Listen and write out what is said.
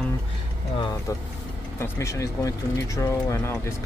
The transmission is going to neutral and all this.